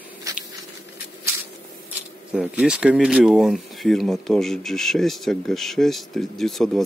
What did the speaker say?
Так, есть Камелеон, фирма тоже G6, AG6, 920.